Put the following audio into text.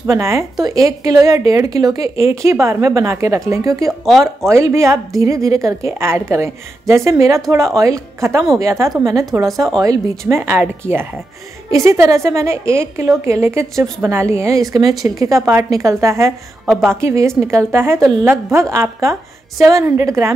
बनाएं तो 1 किलो या 1.5 किलो के एक ही बार में बना के रख लें, क्योंकि और ऑयल भी आप धीरे धीरे करके ऐड करें। जैसे मेरा थोड़ा ऑयल ख़त्म हो गया था तो मैंने थोड़ा सा ऑयल बीच में ऐड किया है। इसी तरह से मैंने 1 किलो केले के चिप्स बना लिए हैं। इसके में छिलके का पार्ट निकलता है और बाकी वेस्ट निकलता है, तो लगभग आपका 700 ग्राम।